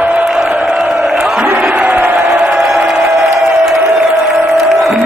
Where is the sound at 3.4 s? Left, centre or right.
Centre.